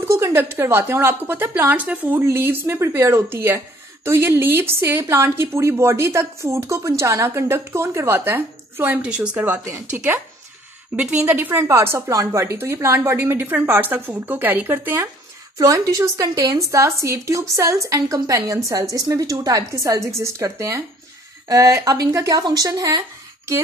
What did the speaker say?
को कंडक्ट करवाते हैं। और आपको पता है प्लांट्स में फूड लीव्स में प्रिपेयर होती है, तो ये लीव से प्लांट की पूरी बॉडी तक फूड को पहुंचाना कंडक्ट कौन करवाता है? फ्लोएम टिश्यूज करवाते हैं, ठीक है, between the different parts of plant body. तो ये प्लांट बॉडी में डिफरेंट पार्ट्स तक फूड को कैरी करते हैं। Phloem tissues contains the sieve tube cells and companion cells. इसमें भी टू टाइप के सेल्स एग्जिस्ट करते हैं। अब इनका क्या फंक्शन है कि